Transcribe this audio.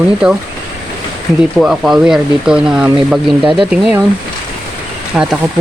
Nito. Hindi po ako aware dito na may bagyong dadating ngayon. At ako po